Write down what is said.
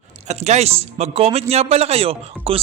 At guys, mag-comment nga pala kayo kung